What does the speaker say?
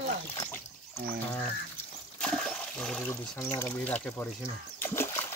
हाँ, एगो दूगो बिछौना भी राखे पड़ै छै ने।